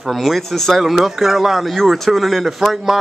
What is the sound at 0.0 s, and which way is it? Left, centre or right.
Speech, centre.